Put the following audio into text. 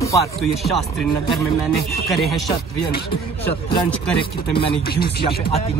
Park तो ये शास्त्री नगर में मैंने करे हैं शतरंज, शतरंज करे कितने मैंने यूज यहाँ पे आती।